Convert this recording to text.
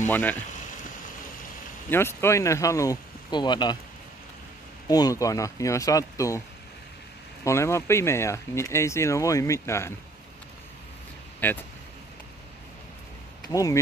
Semmonen. Jos toinen haluaa kuvata ulkona ja sattuu olemaan pimeä, niin ei sillä voi mitään. Et mun.